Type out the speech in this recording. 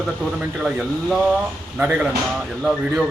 ಟೂರ್ನಮೆಂಟ್ಗಳ ಎಲ್ಲ ನಡೆಗಳನ್ನು, ಎಲ್ಲ ವಿಡಿಯೋಗಳನ್ನು.